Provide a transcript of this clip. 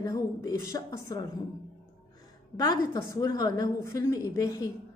له بإفشاء أسرارهم بعد تصويرها له فيلم إباحي.